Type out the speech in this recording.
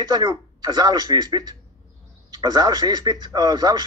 Pitanju završni ispit. Završni ispit.